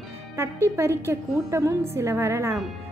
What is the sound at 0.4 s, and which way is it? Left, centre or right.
Speech, right.